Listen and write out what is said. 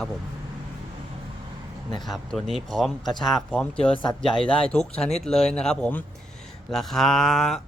ครับผม นะครับตัวนี้พร้อมกระชากพร้อมเจอสัตว์ใหญ่ได้ทุกชนิดเลยนะครับผม ราคา